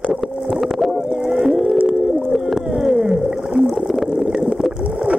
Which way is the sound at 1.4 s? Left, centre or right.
Centre.